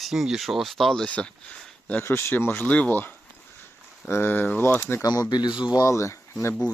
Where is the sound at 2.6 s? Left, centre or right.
Left.